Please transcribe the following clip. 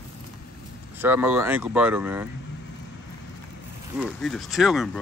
Shout out my little ankle biter, man. Look, he just chilling, bro.